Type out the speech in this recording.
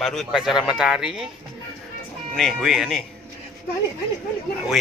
Baru pancaran matahari. Ni, weh ni. Balik, balik, balik. Weh.